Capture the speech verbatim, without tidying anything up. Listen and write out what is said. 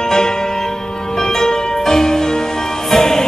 (no speech)